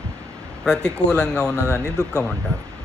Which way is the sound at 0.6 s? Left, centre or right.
Centre.